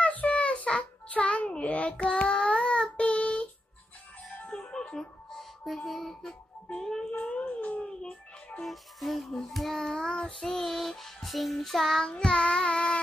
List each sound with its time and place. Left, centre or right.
0.0 s child singing: left
4.5 s music: centre
5.9 s a child's voice: centre
7.1 s a sound: left
7.8 s dog: centre
8.6 s child singing: centre
12.1 s child singing: centre